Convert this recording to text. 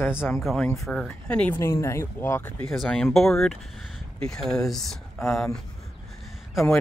As I'm going for an evening night walk because I am bored, because I'm waiting.